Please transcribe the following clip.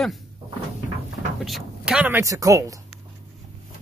Which kind of makes it cold.